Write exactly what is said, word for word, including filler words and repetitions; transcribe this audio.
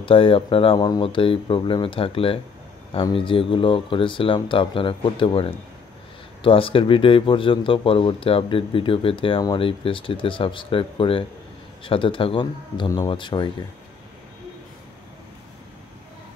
তাই আপনারা আমার মতো এই প্রবলেমে থাকলে আমি যেগুলো করেছিলাম তা আপনারা করতে পারেন। তো আজকের ভিডিও এই পর্যন্ত। পরবর্তী আপডেট ভিডিও পেতে আমার এই পেজটিতে সাবস্ক্রাইব করে সাথে থাকুন। ধন্যবাদ সবাইকে।